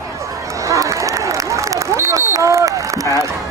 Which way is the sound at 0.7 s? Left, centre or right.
Right.